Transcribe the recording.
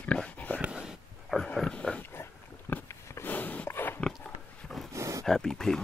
Happy pig.